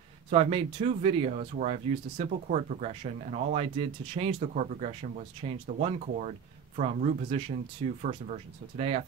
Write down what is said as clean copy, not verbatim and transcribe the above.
So I've made two videos where I've used a simple chord progression, and all I did to change the chord progression was change the one chord from root position to first inversion. So today I